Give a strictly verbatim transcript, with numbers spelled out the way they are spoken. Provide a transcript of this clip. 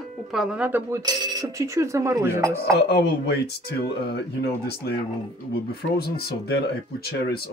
Упала. Надо будет, чтобы чуть-чуть заморозилось. Yeah, I, I will wait till uh, you know this layer will, will be frozen. So then I put cherries.